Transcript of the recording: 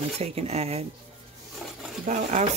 Take and add about, I'll